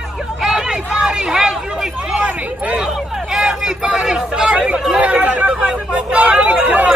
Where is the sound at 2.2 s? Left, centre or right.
Centre.